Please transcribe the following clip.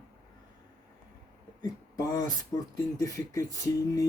Паспорт ідентифікаційний.